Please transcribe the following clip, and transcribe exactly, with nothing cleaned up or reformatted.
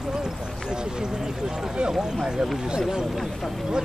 Io come che.